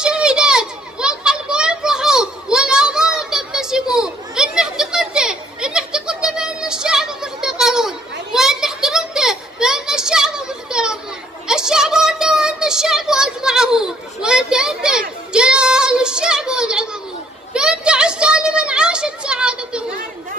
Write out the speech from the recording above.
الشهيدات والقلب يفرح والآمال تبتسم. إن احتقرت فإن الشعب محتقرون، وإن احترمت فإن الشعب محترمون. الشعب أنت وأنت الشعب أجمعه، وأنت أنت جلال الشعب والعظم، فأنت عزة لمن عاشت سعادته.